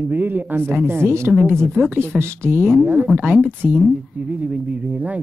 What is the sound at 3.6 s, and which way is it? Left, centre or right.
Speech, centre.